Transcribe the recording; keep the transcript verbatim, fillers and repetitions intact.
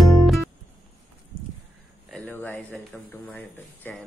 Hello guys, welcome to my YouTube channel.